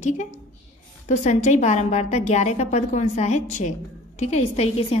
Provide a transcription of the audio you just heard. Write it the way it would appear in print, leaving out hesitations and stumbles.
ठीक है, तो संचयी बारंबारता 11 का पद कौन सा है? 6। ठीक है, इस तरीके से।